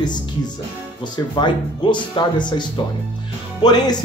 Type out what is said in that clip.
Pesquisa. Você vai gostar dessa história. Porém, esse